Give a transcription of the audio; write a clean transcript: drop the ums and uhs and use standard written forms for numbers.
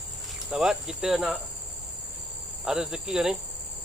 Sahabat, kita nak ada rezeki ni.